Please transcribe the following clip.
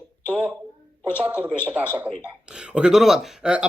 তো প্রচার করবে সেটা আশা করি না। ওকে, ধন্যবাদ।